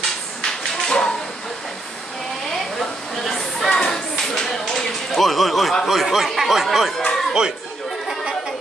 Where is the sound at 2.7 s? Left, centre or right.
Centre.